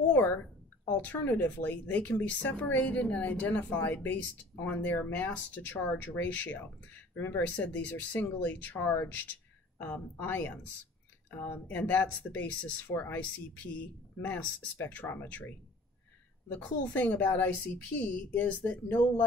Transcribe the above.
Or alternatively, they can be separated and identified based on their mass to charge ratio. Remember I said these are singly charged ions, and that's the basis for ICP mass spectrometry. The cool thing about ICP is that no